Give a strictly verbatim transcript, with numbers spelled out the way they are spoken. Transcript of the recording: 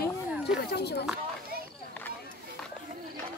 Chụp ở trong.